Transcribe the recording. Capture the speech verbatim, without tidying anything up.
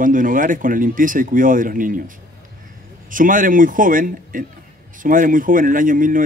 En hogares con la limpieza y cuidado de los niños. Su madre muy joven, su madre muy joven en el año mil novecientos.